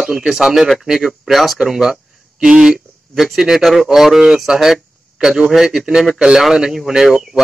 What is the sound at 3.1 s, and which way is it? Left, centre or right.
Speech, centre.